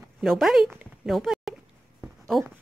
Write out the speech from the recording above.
No bite. No bite. Oh.